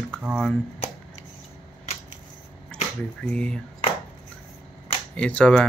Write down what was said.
Khan, BP, ये सब है।